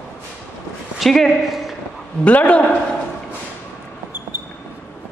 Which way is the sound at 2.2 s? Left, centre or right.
Centre.